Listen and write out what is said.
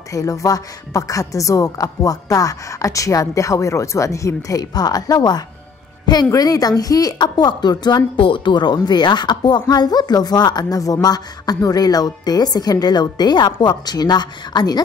Thei lova pakhat zawk a puak ta, a thian te ho erawh chu an him theih pha a hlauh a. Heng grenade ang hi a puak tur chuan pawh tur a awm ve a, a puak nghal vat lova an a vawm a, a hnu rei lo te, second rei lo te ah a puak thin a, a nihna.